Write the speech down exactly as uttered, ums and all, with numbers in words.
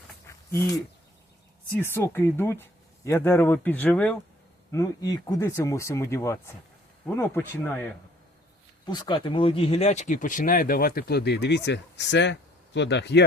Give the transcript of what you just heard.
І ці соки йдуть, я дерево підживив, ну і куди цьому всьому діватися? Воно починає пускати молоді гілячки і починає давати плоди. Дивіться, все в плодах. Я